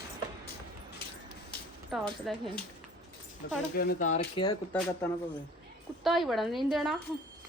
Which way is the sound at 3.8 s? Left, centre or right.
Left.